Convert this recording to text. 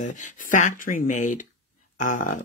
Factory-made.